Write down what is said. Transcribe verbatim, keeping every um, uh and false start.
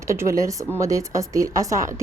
ज्वेलर्समध्येच असतील असा.